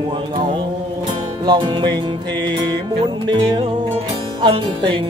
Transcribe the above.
Mùa ngâu lòng mình thì muốn níu ân tình.